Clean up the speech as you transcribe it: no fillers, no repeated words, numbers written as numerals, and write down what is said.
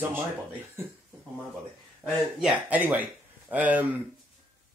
On my body. On my body. Yeah, anyway.